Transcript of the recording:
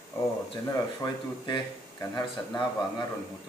Aw, General hruaitute kan harsatna avanga rawn hmutu.